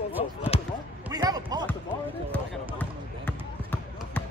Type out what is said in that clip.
We have a ball.